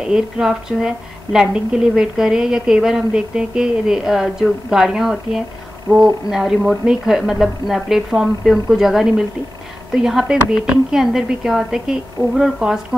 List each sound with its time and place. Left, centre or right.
0.0 s a woman's voice: centre